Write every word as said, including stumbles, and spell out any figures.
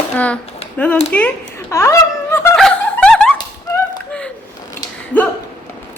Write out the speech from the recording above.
ആ. ദാ നോക്കി. ആ. ഇത്.